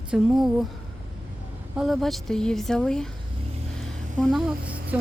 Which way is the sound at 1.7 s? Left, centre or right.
Centre.